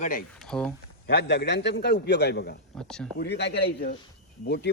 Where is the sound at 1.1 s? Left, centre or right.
Left.